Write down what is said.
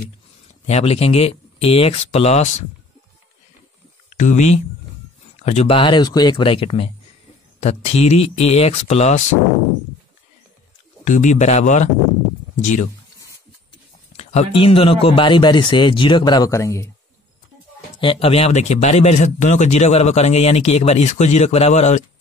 यहाँ पर लिखेंगे ax plus 2b और जो बाहर है उसको एक ब्रैकेट में, तो 3ax plus 2b बराबर 0। अब इन दोनों को बारी बारी से 0 के बराबर करेंगे। अब यहाँ पर देखिए बारी बारी से दोनों को 0 के बराबर करेंगे, यानी कि एक बार इसको 0 के बराबर और।